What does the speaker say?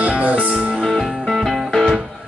Mercy.